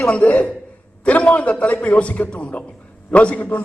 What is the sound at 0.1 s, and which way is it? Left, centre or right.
A man's voice, left.